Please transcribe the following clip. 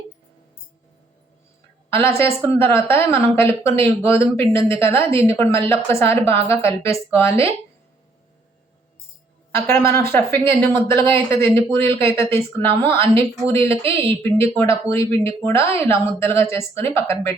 అలా చేసుకున్న తర్వాత మనం కలుపుకున్న గోధుమ పిండి ఉంది కదా, దీన్ని కూడా మళ్ళీ ఒక్కసారి బాగా కలిపేసుకోవాలి. అక్కడ మనం స్టఫింగ్ ఎన్ని ముద్దలుగా అయితే, ఎన్ని పూరీలకి అయితే తీసుకున్నామో అన్ని పూరీలకి ఈ పిండి కూడా, పూరీ పిండి కూడా ఇలా ముద్దలుగా చేసుకుని పక్కన పెట్టు.